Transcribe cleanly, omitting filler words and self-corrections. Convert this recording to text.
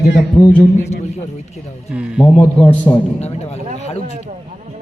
যেটা প্রয়োজন। মোহাম্মদ গড় সরি। টুর্নামেন্টটা ভালো করে হারুক জিতুক।